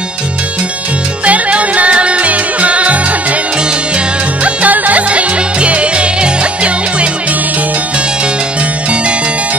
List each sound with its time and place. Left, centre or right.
1.2 s music: right
4.6 s music: right